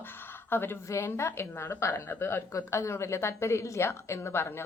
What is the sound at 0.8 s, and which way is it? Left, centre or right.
A woman's voice, left.